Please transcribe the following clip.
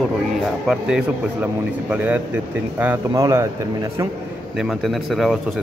Y aparte de eso, pues la municipalidad ha tomado la determinación de mantener cerrados estos.